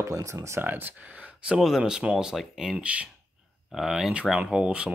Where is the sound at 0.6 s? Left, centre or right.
Right; by 2.8 s centre.